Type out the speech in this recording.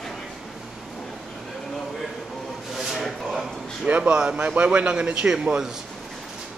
Yeah, boy, my boy went down in the chambers.